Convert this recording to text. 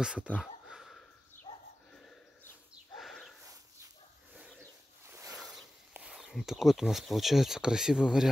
Красота. Вот такой вот у нас получается красивый вариант.